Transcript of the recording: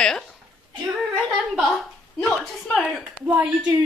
Do you remember not to smoke while you do